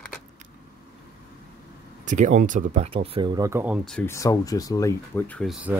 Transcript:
To get onto the battlefield, I got onto Soldier's Leap, which was